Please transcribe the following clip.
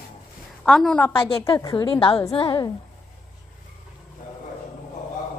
Ông nó phải để cái khử lên đầu rồi.